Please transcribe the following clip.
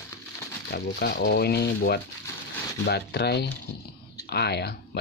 Kita buka. Oh, ini buat baterai A ya.